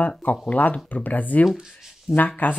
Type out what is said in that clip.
Calculado para o Brasil na casa